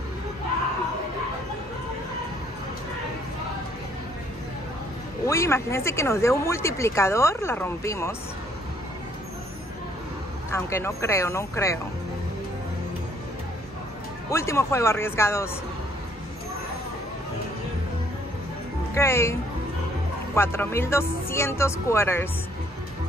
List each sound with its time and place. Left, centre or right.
5.2 s speech: centre
10.5 s speech: centre
14.3 s speech: centre
18.9 s speech: centre
20.3 s speech: centre